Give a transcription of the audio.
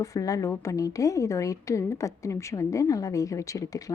ஃபுல்லாக லோ பண்ணிவிட்டு இது ஒரு 8லேருந்து 10 நிமிஷம் வந்து நல்லா வேக வச்சு எடுத்துக்கலாம்.